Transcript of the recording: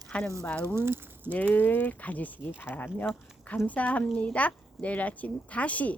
하는 마음 늘 가지시기 바라며 감사합니다. 내일 아침 다시.